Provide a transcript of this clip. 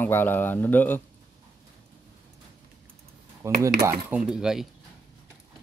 Vào là nó đỡ, còn nguyên bản không bị gãy.